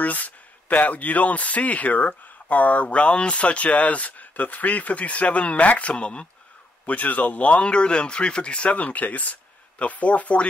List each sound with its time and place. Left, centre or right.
0.0 s speech: left
6.9 s speech: left